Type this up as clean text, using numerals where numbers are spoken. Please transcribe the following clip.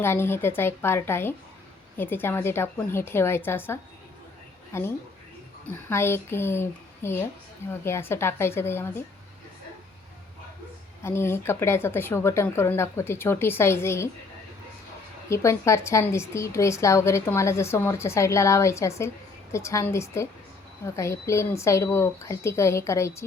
आणि हे त्याचा एक पार्ट आहे. हे त्याच्यामध्ये टाकून हे ठेवायचं असं. आणि हा एक हे आहे, हे बघा, असं टाकायचं त्याच्यामध्ये. आणि हे कपड्याचं तर शो बटन करून दाखवते. छोटी साईज आहे ही. ही पण फार छान दिसती ड्रेसला वगैरे. तुम्हाला जर समोरच्या साईडला लावायची असेल तर छान दिसते. बघा, हे प्लेन साईड खालती हे करायची.